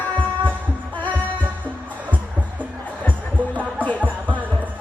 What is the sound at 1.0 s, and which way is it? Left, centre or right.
Music, left.